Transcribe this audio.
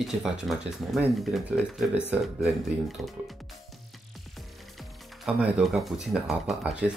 Ce facem în acest moment? Bineînțeles, trebuie să blenduim totul. Am mai adăugat puțină apă, acest